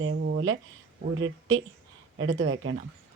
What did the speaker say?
ഇതേപോലെ ഉരുട്ടി എടുത്ത് വെക്കണം.